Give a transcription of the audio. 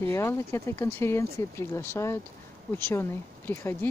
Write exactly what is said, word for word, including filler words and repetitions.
Материалы к этой конференции приглашают ученые. Приходите.